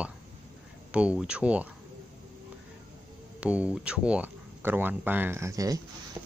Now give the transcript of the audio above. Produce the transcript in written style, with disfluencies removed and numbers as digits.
ពូឈួពូឈួគ្រាន់បើ OK។